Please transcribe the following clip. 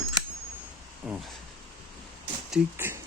О. Тик.